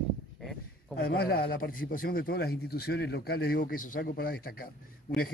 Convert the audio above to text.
Además, la participación de todas las instituciones locales, digo que eso es algo para destacar. Un